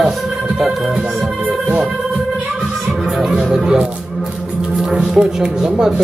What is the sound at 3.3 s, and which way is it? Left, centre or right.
Speech, centre.